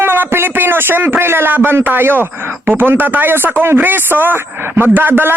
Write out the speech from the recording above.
Mga Pilipino, syempre lalaban tayo. Pupunta tayo sa Kongreso, magdadala.